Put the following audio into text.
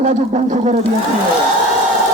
যোগাযোগ ধ্বংস করে দিয়েছে।